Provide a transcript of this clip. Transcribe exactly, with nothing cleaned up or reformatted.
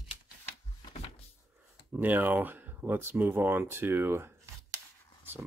Now let's move on to some